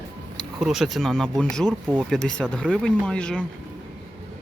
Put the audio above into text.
Хороша ціна на бонжур по 50 гривень майже.